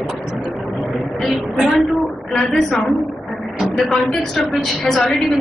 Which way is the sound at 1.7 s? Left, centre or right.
Centre.